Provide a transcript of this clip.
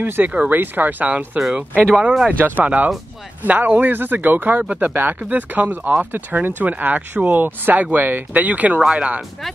Music or race car sounds through. And do you want to know what I just found out? What? Not only is this a go-kart, but the back of this comes off to turn into an actual Segway that you can ride on. That's